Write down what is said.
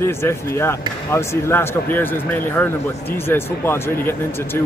It is definitely, yeah. Obviously the last couple of years it was mainly hurling, but these days football's really getting into it too.